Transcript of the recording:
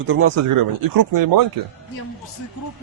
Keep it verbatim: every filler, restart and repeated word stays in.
чотирнадцять гривень. І крупні, і маленькі? Ні, все крупне.